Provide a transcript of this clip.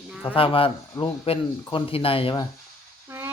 เขาถามว่าลูกเป็นคนที่ไหนใช่ไหม ไม่